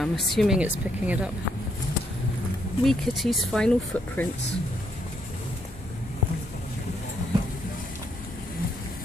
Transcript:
I'm assuming it's picking it up. Wee Kitty's final footprints.